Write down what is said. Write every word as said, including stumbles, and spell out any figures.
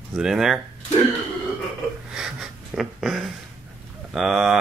Is it in there? uh,